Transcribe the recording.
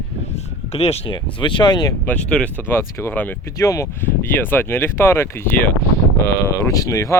Клешні звичайні на 420 кг підйому, є задній ліхтарик, є ручний газ.